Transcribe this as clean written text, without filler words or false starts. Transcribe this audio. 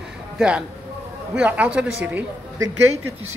Then we are outside the city. The gate that you see